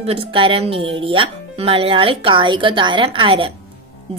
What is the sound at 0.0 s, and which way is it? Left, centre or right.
A woman's voice, right.